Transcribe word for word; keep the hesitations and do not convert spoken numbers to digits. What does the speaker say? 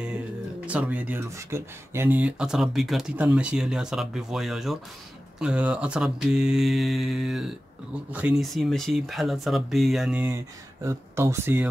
التربية ديالو في شكل، يعني اتربي كارتيتان ماشي اللي اتربي voyageur، آه، اتربي الخنيسي ماشي بحال تربي يعني الطوسي.